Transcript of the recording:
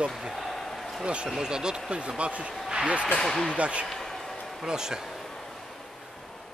Proszę, można dotknąć, zobaczyć, pieska pohuśtać. Proszę.